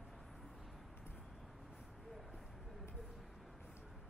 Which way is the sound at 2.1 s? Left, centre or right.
Centre.